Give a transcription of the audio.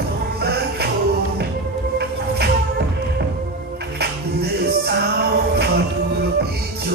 Come back home. In this town,